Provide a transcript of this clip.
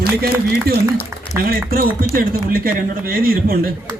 പുള്ളിക്കാർ വീട്ടിൽ വന്ന് ഞങ്ങൾ എത്ര ഒപ്പിച്ചെടുത്ത പുള്ളിക്കാർ എന്നോട് വേദി ഇരിപ്പുണ്ട്.